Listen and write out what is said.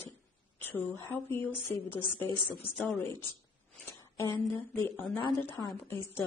to help you save the space of storage. And the another type is the